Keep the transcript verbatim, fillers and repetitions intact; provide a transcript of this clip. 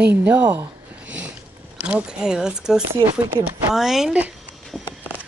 I know. Okay, let's go see if we can find.